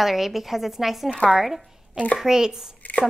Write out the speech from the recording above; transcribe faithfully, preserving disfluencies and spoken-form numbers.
Celery because it's nice and hard and creates some